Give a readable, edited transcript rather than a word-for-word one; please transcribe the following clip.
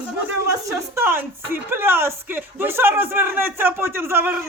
Буде у вас щас танці, пляски, душа розвернеться, а потім завернеться.